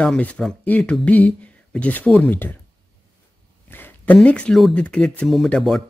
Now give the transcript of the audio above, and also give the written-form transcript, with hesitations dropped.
Is from A to B, which is 4 meter. The next load that creates a moment about